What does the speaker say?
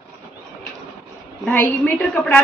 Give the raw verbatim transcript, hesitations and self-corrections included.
ढाई मीटर कपड़ा।